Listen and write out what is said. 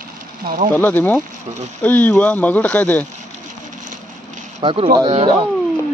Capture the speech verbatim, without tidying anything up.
Dala demo? Aiwa, magul takai de. Magul.